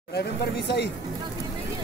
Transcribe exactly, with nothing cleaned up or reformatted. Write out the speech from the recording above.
Driving permis ahí.